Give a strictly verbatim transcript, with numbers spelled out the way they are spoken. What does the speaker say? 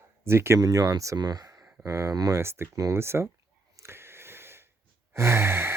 З якими нюансами е, ми стикнулися.